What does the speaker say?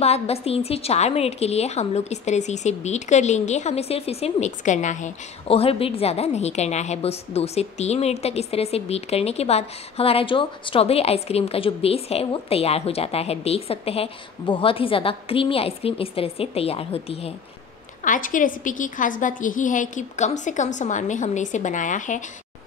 बाद बस 3 से 4 मिनट के लिए हम लोग इस तरह से इसे बीट कर लेंगे। हमें सिर्फ इसे मिक्स करना है, ओवर बीट ज़्यादा नहीं करना है। बस 2 से 3 मिनट तक इस तरह से बीट करने के बाद हमारा जो strawberry ice cream का जो बेस है वो तैयार हो जाता है। देख सकते हैं बहुत ही ज़्यादा creamy ice cream इस तरह से तैयार होती है। आज की रेसिपी की खास बात यही है कि कम से कम सामान में हमने इसे बनाया है।